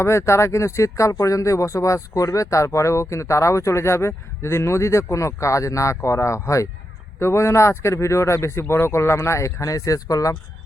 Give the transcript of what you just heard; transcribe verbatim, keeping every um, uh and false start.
তবে তারা কিন্তু শীতকাল পর্যন্তই বসবাস করবে, তারপরেও কিন্তু তারাও চলে যাবে যদি নদীতে কোনো কাজ না করা হয়। তো বন্ধুরা, আজকের ভিডিওটা বেশি বড় করলাম না, এখানেই শেষ করলাম।